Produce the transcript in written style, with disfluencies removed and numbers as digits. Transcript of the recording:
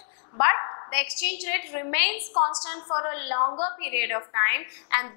But the exchange rate remains constant for a longer period of time, and